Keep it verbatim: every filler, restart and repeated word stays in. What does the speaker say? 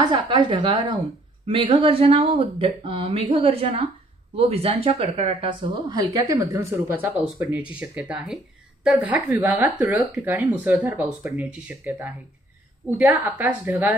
आज आकाश ढगाळ राहून मेघगर्जना व मेघगर्जना व विजांच्या कडकडाटासह हलक्या ते मध्यम स्वरूपाचा पाऊस पडण्याची शक्यता आहे. तर घाट विभागात तुरळक ठिकाणी मुसळधार पाऊस पडण्याची शक्यता आहे. उद्या आकाश ढगाळ.